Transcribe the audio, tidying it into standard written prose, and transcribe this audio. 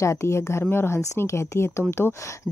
जाती है घर में और हंसनी कहती है तुम तो।